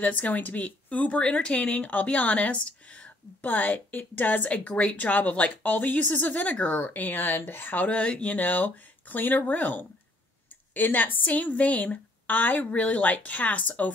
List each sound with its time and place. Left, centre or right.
0.0 s a woman's voice: left